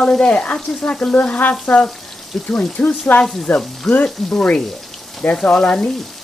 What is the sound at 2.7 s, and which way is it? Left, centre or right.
Frying, left.